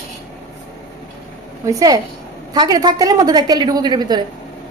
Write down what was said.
হইছে? থাকে থাক, তেলের মধ্যে দেখ, তেল ঢুকো এটার ভিতরে।